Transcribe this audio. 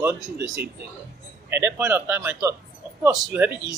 Gone through the same thing. At that point of time, I thought, of course, you have it easy.